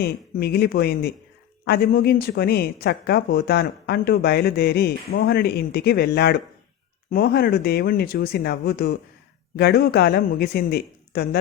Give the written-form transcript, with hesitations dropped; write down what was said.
మిగిలిపోయింది. అది ముగించుకొని చక్కా పోతాను అంటూ బయలుదేరి మోహనుడి ఇంటికి వెళ్ళాడు. మోహనుడు దేవుణ్ణి చూసి నవ్వుతూ, గడువు కాలం ముగిసింది, తొందర.